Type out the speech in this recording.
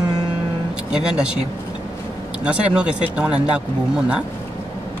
Ya viande hachée. Nasala bino recette nango na ndako, bomona.